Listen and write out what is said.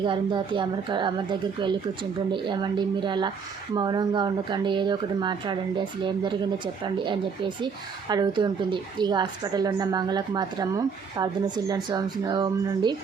అరుంధతి అమర్ దగ్గరికి వెళ్ళి కూర్చుంటుంది. ఏమండి, మీరు అలా మౌనంగా ఉండకండి, ఏదో ఒకటి మాట్లాడండి, అసలు ఏం జరిగిందో చెప్పండి అని చెప్పేసి అడుగుతూ ఉంటుంది. ఇక హాస్పిటల్లో ఉన్న మంగళకు మాత్రము పార్థన చిల్డ్రన్స్ హోమ్ నుండి.